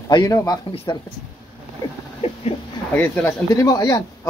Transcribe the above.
Ayun o, mga Mr. Lars. Against the lights. Ang dilim mo, ayan.